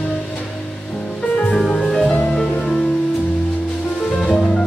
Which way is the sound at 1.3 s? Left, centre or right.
Left.